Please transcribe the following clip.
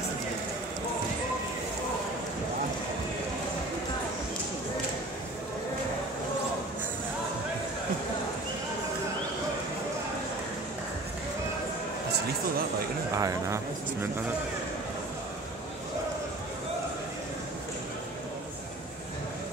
That's lethal, that, like, isn't it? I know. It's mint, isn't it?